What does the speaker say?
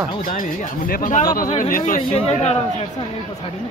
ठाउँ दामी हो कि हाम्रो नेपालमा जता जता नेचुरल सिन। यही डाँडा पछाडि छ, यही पछाडि।